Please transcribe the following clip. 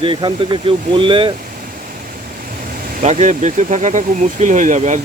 যে এখান থেকে কেউ পড়লে তাকে বেঁচে থাকাটা খুব মুশকিল হয়ে যাবে। আর।